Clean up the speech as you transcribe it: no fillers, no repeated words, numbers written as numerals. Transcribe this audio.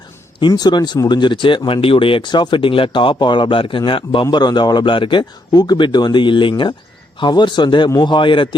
Insurance முடிஞ்சிருச்சு. வண்டியுடைய extra ஃபிட்டிங்கில் top அவைலபிளாக இருக்குங்க. பம்பர் வந்து அவைலபிளாக இருக்குது. ஊக்கு பெட்டு வந்து இல்லைங்க. ஹவர்ஸ் வந்து 3000.